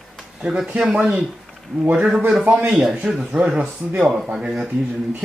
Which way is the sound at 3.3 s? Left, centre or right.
Centre.